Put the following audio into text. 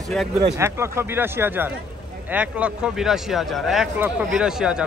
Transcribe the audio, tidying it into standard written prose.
1,82,000, 1,82,000, 1,82,000, 1,82,000।